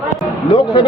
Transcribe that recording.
लोकसभे.